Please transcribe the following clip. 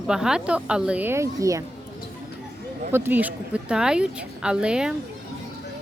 Багато, але є. Потрішку питають, але.